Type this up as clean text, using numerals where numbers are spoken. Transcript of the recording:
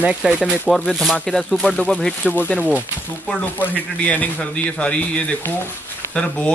Next item एक और भी धमाकेदार super duper hit जो बोलते हैं ना वो। Super duper hit designing sir दी ये सारी। ये देखो सर, बहुत।